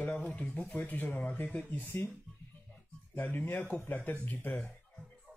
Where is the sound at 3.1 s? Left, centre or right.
Left.